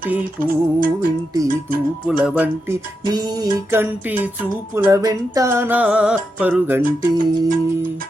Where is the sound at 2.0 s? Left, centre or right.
Centre.